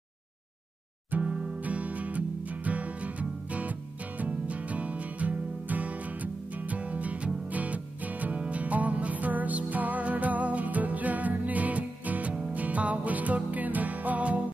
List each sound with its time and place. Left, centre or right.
1.2 s music: centre
1.6 s music: right